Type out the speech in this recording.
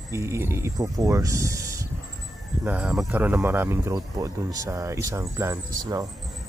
Ifo-force na magkaroon ng maraming growth po dun sa isang plants, no?